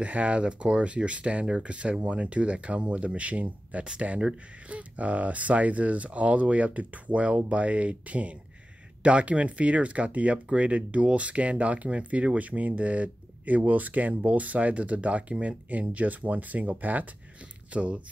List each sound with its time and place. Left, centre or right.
0.0 s speech: right